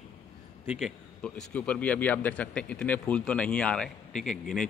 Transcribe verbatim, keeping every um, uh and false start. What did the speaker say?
ठीक है। तो इसके ऊपर भी अभी आप देख सकते हैं इतने फूल तो नहीं आ रहे, ठीक है, गिने।